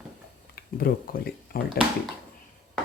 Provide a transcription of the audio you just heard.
Broccoli ಅವಳ ಡಬ್ಬಿಗೆ.